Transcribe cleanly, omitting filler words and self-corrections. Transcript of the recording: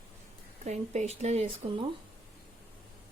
Grind పేస్ట్లో చేసుకుందాం.